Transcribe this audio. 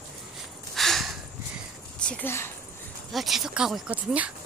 지금 나 계속 가고 있거든요.